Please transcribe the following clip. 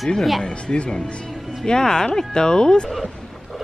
These are nice, these ones. Yeah, I like those.